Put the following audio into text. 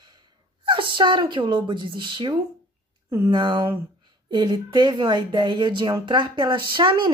Acharam que o lobo desistiu? Não. Ele teve a ideia de entrar pela chaminé.